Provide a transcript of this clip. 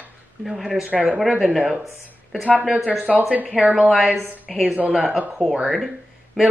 I don't know how to describe it. What are the notes? The top notes are salted caramelized hazelnut accord.